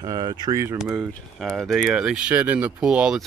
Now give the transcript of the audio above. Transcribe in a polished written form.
trees removed. They shed in the pool all the